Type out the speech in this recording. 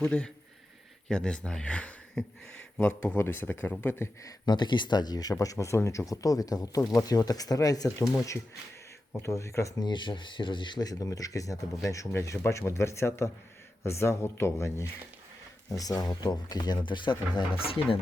Буде, я не знаю. Влад погодився таке робити. На такій стадії вже бачимо, зольничок готовий та готовий. Влад його так старається до ночі. Ото якраз ніч вже всі розійшлися, думаю, трошки зняти, бо вдень шумлять. Вже бачимо, дверцята заготовлені. Заготовки є на дверцята, не знаю, на всі, не.